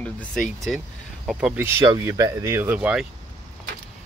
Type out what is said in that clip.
Of the seating. I'll probably show you better the other way.